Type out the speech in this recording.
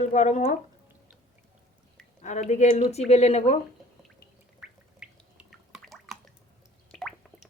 গরম হোক, আর ওদিকে লুচি বেলে নেব।